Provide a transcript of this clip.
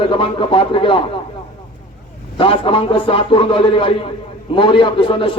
क्रमांक पात्र केला. तास क्रमांक 7 वरून धावलेली गाडी मोर्या प्रसन्न.